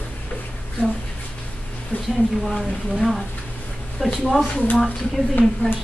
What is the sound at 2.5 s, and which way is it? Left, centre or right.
A woman's voice, centre.